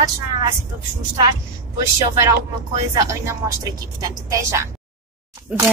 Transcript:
Não há nada assim para vos mostrar, depois se houver alguma coisa eu ainda mostro aqui, portanto até já. Bem,